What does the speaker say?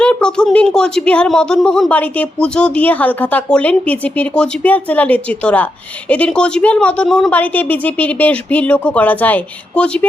প্রথম দিন কোচবিহার মদনমোহন বাড়িতে পুজো দিয়ে হালখাতা করলেন বিজেপির কোচবিহার জেলা নেতৃত্বরা। এদিন কোচবিহার মদনমোহন বাড়িতে বিজেপির বেশ ভিড় লক্ষ্য করা যায়। কোচবিহার।